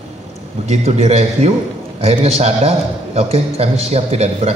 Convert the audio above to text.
Begitu direview, akhirnya sadar, oke, kami siap tidak diberangkatkan.